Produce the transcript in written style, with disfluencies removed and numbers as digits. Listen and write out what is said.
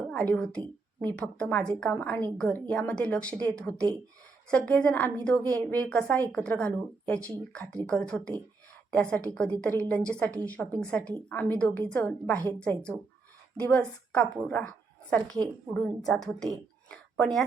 आली होती. मी फक्त माझे काम आणि घर यामध्ये लक्ष देत होते. सगळेजण आम्ही दोघे वेळ कसा एकत्र घालवू याची खात्री करत होते. त्यासाठी कधीतरी लंचसाठी, शॉपिंगसाठी आम्ही दोघे जण बाहेर जायचो. दिवस कापुरासारखे उडून जात होते. पण या.